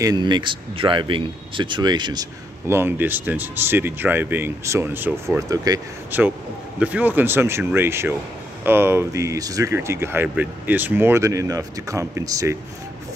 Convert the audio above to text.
In mixed driving situations, long distance, city driving, so on and so forth. Okay, so the fuel consumption ratio of the Suzuki Ertiga Hybrid is more than enough to compensate